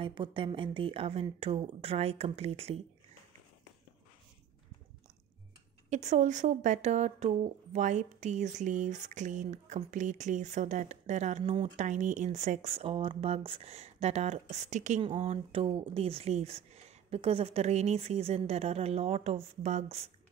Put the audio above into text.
I put them in the oven to dry completely. It's also better to wipe these leaves clean completely so that there are no tiny insects or bugs that are sticking on to these leaves. Because of the rainy season, there are a lot of bugs.